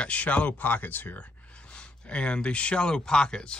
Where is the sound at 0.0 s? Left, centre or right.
Left.